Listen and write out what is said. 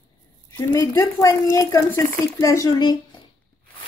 Je mets deux poignées comme ceci de flageolets.